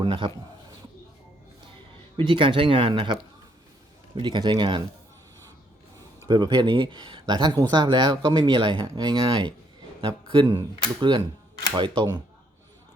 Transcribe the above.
นะครับ วิธีการใช้งานนะครับ วิธีการใช้งาน ปืนประเภทนี้ หลายท่านคงทราบแล้วก็ไม่มีอะไรฮะง่ายๆนะครับขึ้นลูกเลื่อนถอยตรง